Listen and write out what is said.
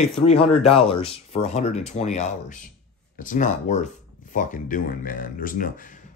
$300 for 120 hours. It's not worth fucking doing, man. There's no...